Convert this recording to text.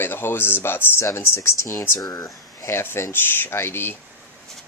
The hose is about 7/16 or half inch ID.